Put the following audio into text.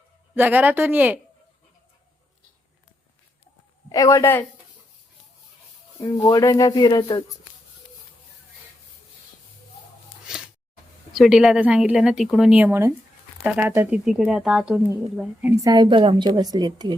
जा घरातून ये. ए गोल्डन, गोल्डन का फिरतच. स्वीटीला आता सांगितलं ना तिकडून ये म्हणून, तर आता ती तिकडे आता आतून येईल बाहेर. आणि साहेब बघ आमचे बसलेत तिकडे.